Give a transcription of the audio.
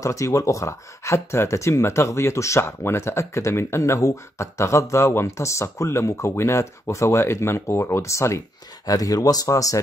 والأخرى حتى تتم تغذية الشعر، ونتأكد من أنه قد تغذى وامتص كل مكونات وفوائد منقوع عود الصليب. هذه الوصفة.